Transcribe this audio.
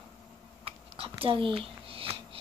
갑자기.